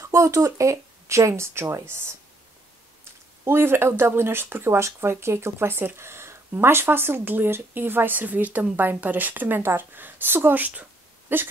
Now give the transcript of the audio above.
O autor é James Joyce. O livro é o Dubliners porque eu acho que é aquilo que vai ser mais fácil de ler e vai servir também para experimentar se gosto da